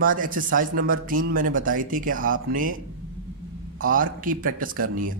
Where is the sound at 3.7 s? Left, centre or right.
Right.